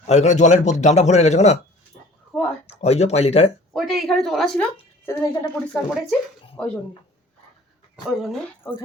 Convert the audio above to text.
আর এখানে জলের ড্রামটা ভরে রেখেছো না? ওই যে 5 লিটারে। ওইটা এখানে তোলা ছিল, সেদিন এখানটা পরিষ্কার করেছি, ওই জন্য ওইখানে।